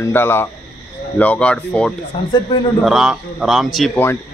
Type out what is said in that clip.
Khandala, Lohagad fort, Ramchi point.